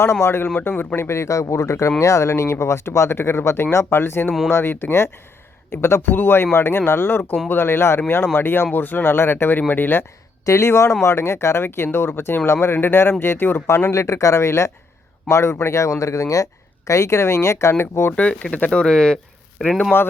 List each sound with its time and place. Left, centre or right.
0.0 s speech: left
0.5 s speech: left
0.9 s speech: left
10.4 s speech: left
13.9 s speech: left
18.5 s speech: centre